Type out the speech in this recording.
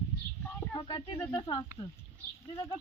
हो का, तिथं तसं असतं तिथं.